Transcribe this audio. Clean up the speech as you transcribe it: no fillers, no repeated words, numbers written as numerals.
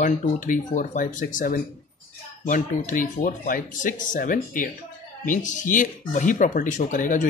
1 2 3 4 5 6 7, 1 2 3 4 5 6 7 8, means ये वही property show करेगा जो।